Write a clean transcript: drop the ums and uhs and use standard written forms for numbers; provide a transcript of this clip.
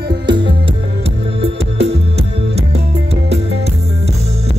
(no speech)